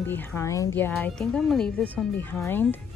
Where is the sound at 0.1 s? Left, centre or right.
Centre.